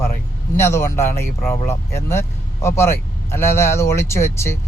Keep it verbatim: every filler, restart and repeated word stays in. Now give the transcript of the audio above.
പറയും, ഇന്നതുകൊണ്ടാണ് ഈ പ്രോബ്ലം എന്ന് പറയും. അല്ലാതെ അത് ഒളിച്ചു വെച്ച്.